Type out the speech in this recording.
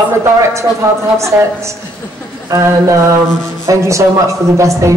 I'm the director of How to Have Sex, and thank you so much for the best day.